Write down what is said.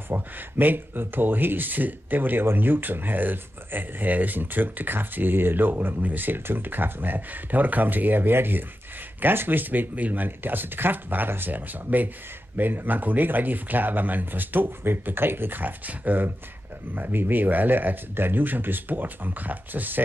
For. Men på Hegels tid, det var der, hvor Newton havde sin tyngdekraft i loven om universel tyngdekraft, der var der kommet til ære og værdighed. Ganske vist vil man, altså kraft var der, sagde man så, men man kunne ikke rigtig forklare, hvad man forstod ved begrebet kraft. Vi ved jo alle, at da Newton blev spurgt om kraft, så sagde